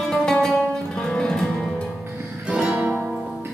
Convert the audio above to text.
(no speech)